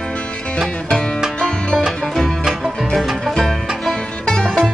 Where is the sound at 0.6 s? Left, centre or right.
Centre.